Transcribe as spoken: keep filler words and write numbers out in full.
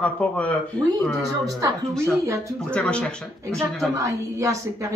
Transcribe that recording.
Rapport euh, oui, des obstacles, oui, il y a tout, pour tes recherches. Hein, exactement, il y a ces périodes.